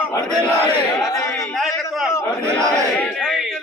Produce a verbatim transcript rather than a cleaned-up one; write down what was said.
నాయకత్వం.